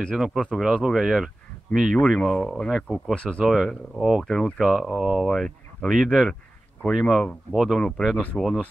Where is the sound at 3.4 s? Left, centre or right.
Centre.